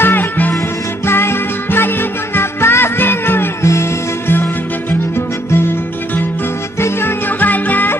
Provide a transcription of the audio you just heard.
Sichum ñuqalla.